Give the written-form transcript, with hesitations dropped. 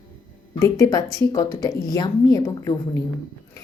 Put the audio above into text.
দেখতে পাচ্ছি কতটা ইয়াম্মি এবং লোভনীয়।